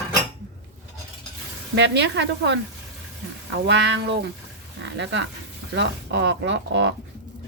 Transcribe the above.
แบบนี้ค่ะทุกคน เอาวางลงแล้วก็เลาะออกเลาะออก